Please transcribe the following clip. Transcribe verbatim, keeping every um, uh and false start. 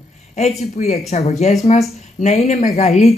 Έτσι που οι εξαγωγές μας να είναι μεγαλύτερες.